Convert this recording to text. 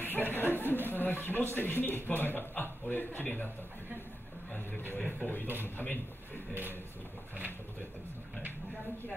ただ気持ち的にこうなんか、あ、俺綺麗になったっていう感じでこう役を挑むために、そういう感じのことをやってます。はい。マダムキラ。